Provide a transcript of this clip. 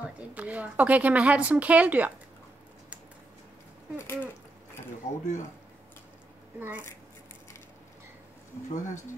Det lever. Okay, kan man have det som kæledyr? Mm-mm. Er det rovdyr? Nej. En flodhest?